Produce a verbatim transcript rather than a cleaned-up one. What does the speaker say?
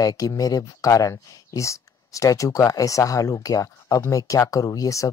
है कि मेरे कारण इस स्टैचू का ऐसा हाल हो गया, अब मैं क्या करूं। ये सब।